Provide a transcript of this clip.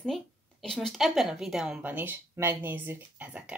És most ebben a videómban is megnézzük ezeket.